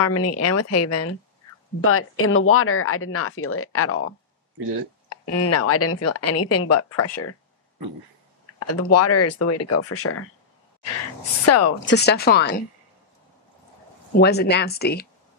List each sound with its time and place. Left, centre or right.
0.0 s speech: left
5.1 s speech: left
8.5 s speech: left
11.4 s speech: left
11.9 s speech: left
14.2 s speech: left